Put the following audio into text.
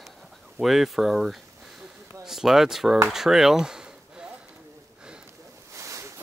Way for our sleds for our trail.